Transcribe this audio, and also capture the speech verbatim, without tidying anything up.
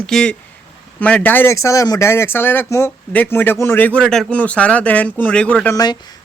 কি মানে ডাইরেক্ট চালাই, ডাইরেক্ট চালাই রাখবো, দেখবো এটা কোনো রেগুলেটর কোনো সারা দেখেন কোনো রেগুলেটর নাই।